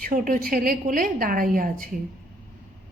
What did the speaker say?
ছোট ছেলে কোলে দাঁড়াইয়া আছে।